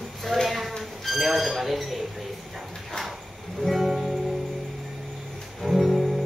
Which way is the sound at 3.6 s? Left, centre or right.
Centre.